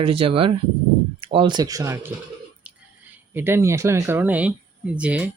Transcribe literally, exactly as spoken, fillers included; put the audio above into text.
Reservoir all section আর কি। এটা নিয়ে আসলাম এই কারণেই যে।